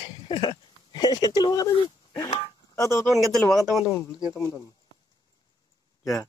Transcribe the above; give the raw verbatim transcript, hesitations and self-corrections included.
Kecil banget aja. Oh, teman-teman, kecil banget teman-teman belutnya teman-teman. Ya.